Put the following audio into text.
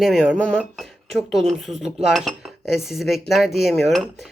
Bilemiyorum ama çok da olumsuzluklar sizi bekler diyemiyorum.